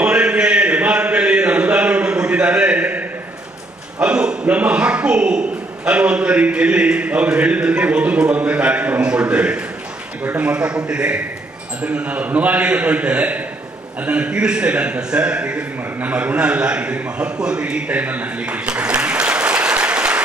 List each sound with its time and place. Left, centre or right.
0.0 s a sound: right
4.0 s a man's voice: centre
11.8 s a man's voice: right
18.4 s applause: right